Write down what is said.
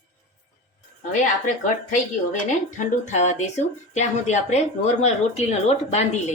હવે આપણે ઘટ થઈ ગયું, હવે એને ઠંડુ થવા દઈશું. ત્યાં સુધી આપણે નોર્મલ રોટલીનો લોટ બાંધી લઈએ.